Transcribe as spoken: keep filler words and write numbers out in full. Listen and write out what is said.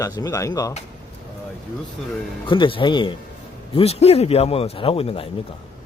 않습니까? 아닌가? 어, 뉴스를 근데 사장님, 윤석열에 비하면 잘하고 있는 거 아닙니까?